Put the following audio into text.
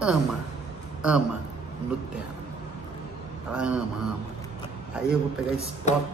Ama, ama Nutella. Ela ama, ama. Aí eu vou pegar esse pote.